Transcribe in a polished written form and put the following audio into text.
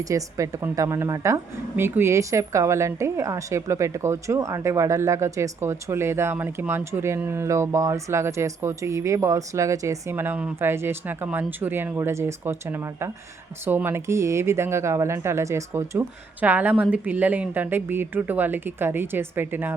చేసి పెట్టుకుంటామన్నమాట. మీకు ఏ షేప్ కావాలంటే ఆ షేప్లో పెట్టుకోవచ్చు. అంటే వడల్లాగా చేసుకోవచ్చు, లేదా మనకి మంచూరియన్లో బాల్స్ లాగా చేసుకోవచ్చు. ఇవే బాల్స్ లాగా చేసి మనం ఫ్రై చేసినాక మంచూరియన్ కూడా చేసుకోవచ్చు అనమాట. సో మనకి ఏ విధంగా కావాలంటే అలా చేసుకోవచ్చు. చాలామంది పిల్లలు ఏంటంటే బీట్రూట్ వాళ్ళకి కర్రీ చేసి పెట్టిన,